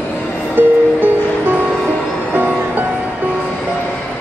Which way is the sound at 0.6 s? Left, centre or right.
Right.